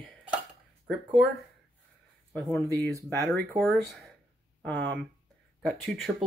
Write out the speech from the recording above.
Grip core with one of these battery cores. Got two